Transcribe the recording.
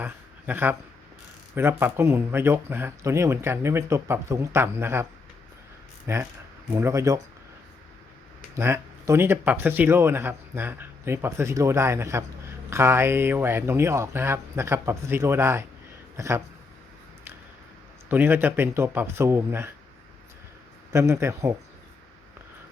นะครับ เวลาปรับก็หมุนมายกนะฮะตัวนี้เหมือนกันนี่เป็นตัวปรับสูงต่ำนะครับ นะฮะหมุนแล้วก็ยก นะฮะตัวนี้จะปรับ set zero นะครับนะฮะตัวนี้ปรับ set zero ได้นะครับคลายแหวนตรงนี้ออกนะครับปรับ set zero ได้นะครับ ตัวนี้ก็จะเป็นตัวปรับซูมนะ เริ่มตั้งแต่6